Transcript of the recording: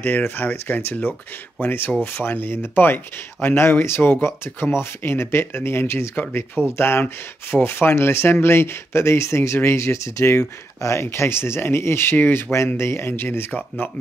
Idea of how it's going to look when it's all finally in the bike. I know it's all got to come off in a bit and the engine's got to be pulled down for final assembly, but these things are easier to do in case there's any issues when the engine has got not